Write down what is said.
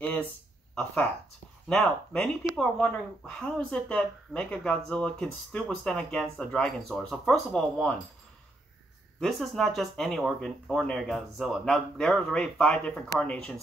Is a fact. Now, many people are wondering, how is it that Mechagodzilla can still withstand against a Dragonzord? So first of all, one, this is not just any ordinary Godzilla. Now, there are already 5 different carnations.